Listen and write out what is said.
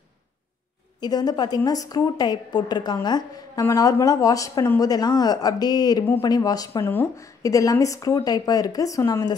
இது வந்து பார்த்திங்கன்னா ஸ்க்ரூ டைப் போட்டிருக்காங்க. நம்ம நார்மலாக வாஷ் பண்ணும்போது எல்லாம் அப்படியே ரிமூவ் பண்ணி வாஷ் பண்ணுவோம். இது எல்லாமே ஸ்க்ரூ டைப்பாக இருக்குது. ஸோ நம்ம இந்த